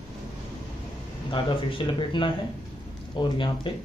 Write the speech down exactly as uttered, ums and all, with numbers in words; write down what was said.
धागा फिर से लपेटना है और यहाँ पे।